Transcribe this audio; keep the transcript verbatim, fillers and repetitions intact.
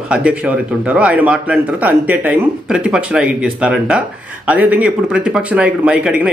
అధ్యక్షుడు ఎవరైతే ఉంటారో ఆయన మాట్లాడిన తర్వాత అంతే టైం ప్రతిపక్ష నాయకుడికి ఇస్తారంట. అదేవిధంగా ఎప్పుడు ప్రతిపక్ష నాయకుడు మైక్ అడిగినా.